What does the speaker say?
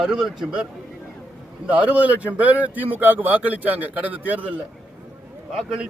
60 லட்சம் பேர். இந்த 60 லட்சம் பேர் திமுகவுக்கு வாக்களிச்சாங்க கடந்த தேர்தலில். வாக்களித்து.